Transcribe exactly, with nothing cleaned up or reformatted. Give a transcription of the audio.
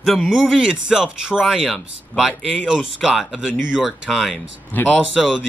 The movie itself triumphs by A O. Scott of the New York Times. Also, the